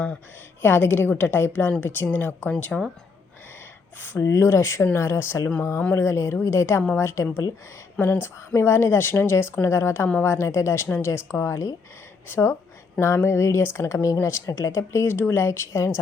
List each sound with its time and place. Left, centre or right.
0.6 s speech: left
4.2 s speech: left
12.3 s speech: left
13.1 s speech: left